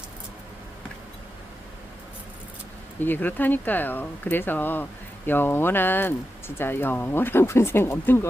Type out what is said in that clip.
이게 그렇다니까요. 그래서 영원한, 진짜 영원한 군생 없는 거.